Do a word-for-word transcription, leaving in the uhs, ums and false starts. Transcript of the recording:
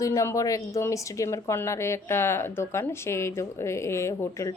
দুই নম্বর একদম স্টেডিয়ামের কর্নারে একটা দোকান, সেই হোটেল।